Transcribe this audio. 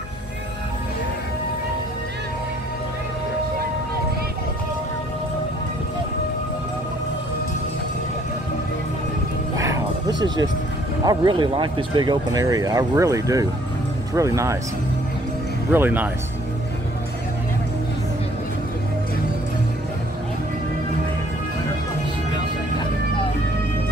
Wow, this is just, I really like this big open area. I really do. It's really nice. Really nice.